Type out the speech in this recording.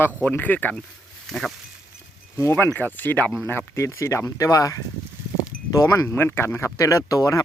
ว่าขนคือกัน นะครับ หูมันกับสีดำนะครับ ตีนสีดำแต่ว่า ตัวมันเหมือนกันครับ แต่ละตัวนะครับ